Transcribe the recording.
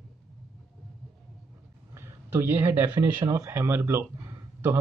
तो ये है definition of hammer blow. तो।